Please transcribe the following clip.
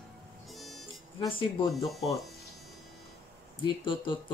Resibo dukot. Dito.